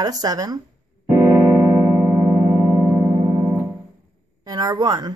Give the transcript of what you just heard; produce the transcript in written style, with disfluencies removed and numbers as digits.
Add a 7 and our 1.